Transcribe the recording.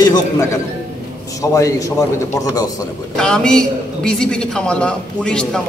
হোক না কেন সবাই সবার বিরুদ্ধে কঠোর ব্যবস্থা নেবে। আমি বিজেপিকে থামালাম, পুলিশ থামালাম।